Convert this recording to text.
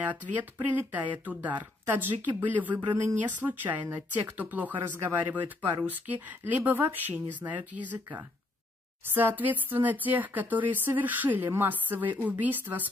Ответ прилетает удар. Таджики были выбраны не случайно. Те, кто плохо разговаривает по-русски, либо вообще не знают языка. Соответственно, тех, которые совершили массовые убийства с